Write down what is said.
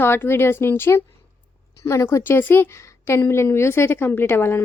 Short videos నుంచి మనకు వచ్చేసి 10 మిలియన్ వ్యూస్ అయితే కంప్లీట్ అవ్వాలన్నమాట.